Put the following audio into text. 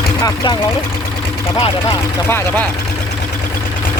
อ่ะจ้างลองดิ จะผ้าจะผ้าจะผ้าจะผ้า